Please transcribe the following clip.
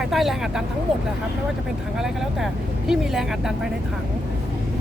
ายใต้แรงอัดดันทั้งหมดนะครับ ไม่ว่าจะเป็นถังอะไรก็แล้วแต่ที่มีแรงอัดดันภายในถัง